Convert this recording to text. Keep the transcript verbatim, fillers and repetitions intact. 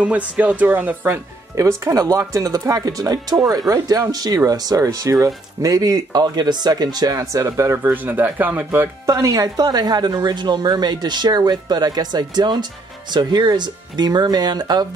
With Skeletor on the front. It was kind of locked into the package and I tore it right down She-Ra. Sorry, She-Ra. Maybe I'll get a second chance at a better version of that comic book. Funny, I thought I had an original mermaid to share with, but I guess I don't. So here is the merman of